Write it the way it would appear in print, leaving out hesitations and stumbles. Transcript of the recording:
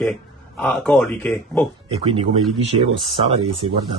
Coliche, boh. E quindi, come vi dicevo, Savarese, guardate.